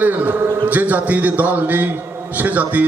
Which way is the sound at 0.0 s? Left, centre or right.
Right.